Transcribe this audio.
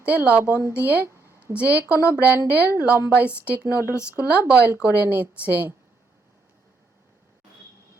লবণ দিয়ে যে কোনো ব্র্যান্ডের লম্বা স্টিক নুডলসগুলো বয়েল করে নিচ্ছে।